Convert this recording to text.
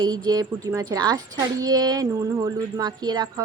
এই যে পুঁটি মাছের আঁশ ছাড়িয়ে নুন হলুদ মাখিয়ে রাখা।